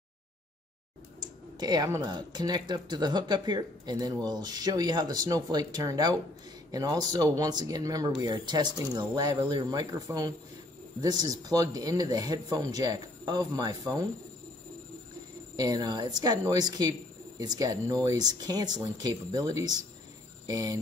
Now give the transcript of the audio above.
Okay, I'm gonna connect up to the hookup here, and then we'll show you how the snowflake turned out. And also, once again, remember, we are testing the lavaliere microphone. This is plugged into the headphone jack of my phone, and it's got noise canceling capabilities. And